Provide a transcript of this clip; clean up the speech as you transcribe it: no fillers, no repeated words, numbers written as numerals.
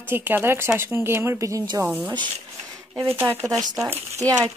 2 alarak Şaşkın Gamer birinci olmuş. Evet arkadaşlar, diğer